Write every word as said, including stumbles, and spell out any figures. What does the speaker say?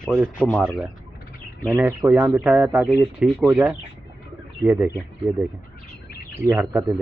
और इसको मार रहा है। मैंने इसको यहाँ बिठाया ताकि ये ठीक हो जाए। ये देखें, ये देखें, ये हरकतें।